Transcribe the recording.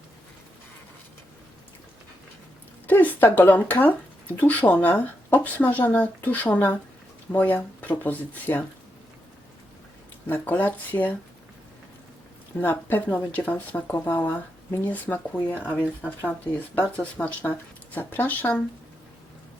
To jest ta golonka duszona, obsmażana, duszona. Moja propozycja na kolację. Na pewno będzie Wam smakowała. Mnie smakuje, a więc naprawdę jest bardzo smaczna. Zapraszam.